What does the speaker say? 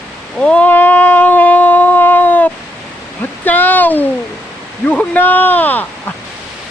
โอ้ พระเจ้า อยู่ข้างหน้า